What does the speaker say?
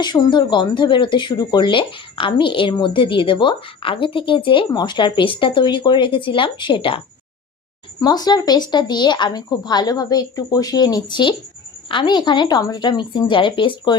সুন্দর গন্ধ বেরোতে শুরু করলে আমি এর মধ্যে দিয়ে দেব আগে থেকে যে মশলার পেস্টটা তৈরি করে রেখেছিলাম সেটা। মশলার পেস্টটা দিয়ে আমি খুব ভালোভাবে একটু কষিয়ে নিচ্ছি। আমি এখানে টমেটোটা মিক্সিং জারে পেস্ট করে।